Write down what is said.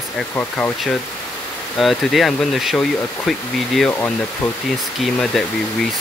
Aquaculture. Today I'm going to show you a quick video on the protein skimmer that we